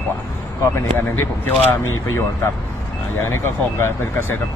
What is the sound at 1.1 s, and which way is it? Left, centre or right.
Speech, left.